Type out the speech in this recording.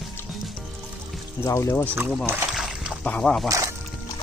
जावल्यावर सगळं बाबा बाबा.